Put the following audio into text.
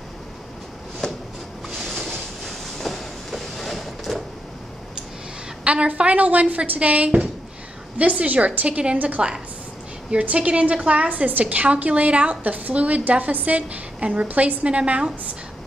And our final one for today, this is your ticket into class. Your ticket into class is to calculate out the fluid deficit and replacement amounts.